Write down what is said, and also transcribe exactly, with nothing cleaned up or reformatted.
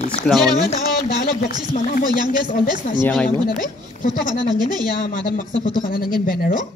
Jerangan dalo boxes mana mo youngest oldest na Niang photo kana nanggen ya madam maksa photo kana nanggen banner.